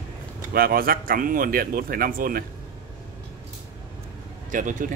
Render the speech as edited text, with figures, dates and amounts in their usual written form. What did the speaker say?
Và có rắc cắm nguồn điện 4,5V này. Chờ tôi chút nhé.